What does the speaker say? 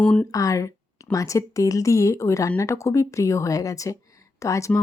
আর মাছের তেল দিয়ে ওই রান্নাটা খুবই প্রিয় হয়ে গেছে। তো আজ মা।